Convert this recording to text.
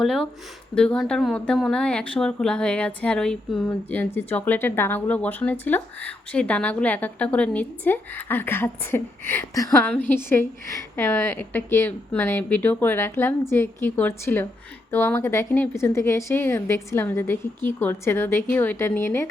হলেও 2 ঘন্টার মধ্যে মনে হয় 100 বার খোলা হয়ে গেছে। আর ওই যে চকলেটের দানাগুলো বসানো ছিল, সেই দানাগুলো এক একটা করে নিচ্ছে আর খাচ্ছে। তো আমি সেই একটা মানে ভিডিও করে রাখলাম যে কি করছিল। তো আমাকে দেখেনি, পিছন থেকে এসে দেখছিলাম যে দেখি কি করছে। তো দেখি ওইটা নিয়ে নিয়ে।